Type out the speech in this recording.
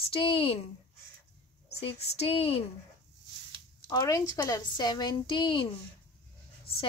16, 16. Orange color 17.